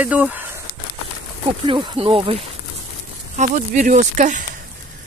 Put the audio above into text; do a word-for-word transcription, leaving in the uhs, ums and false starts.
Пойду куплю новый. А вот березка.